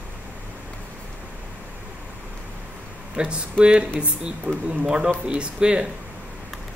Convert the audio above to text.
H square is equal to mod of A square.